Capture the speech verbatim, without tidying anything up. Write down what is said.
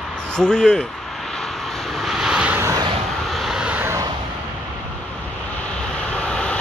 Fourier.